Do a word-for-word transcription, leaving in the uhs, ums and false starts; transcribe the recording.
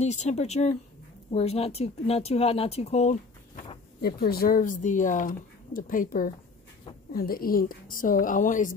Temperature where it's not too not too hot, not too cold, it preserves the uh, the paper and the ink. So I want it's.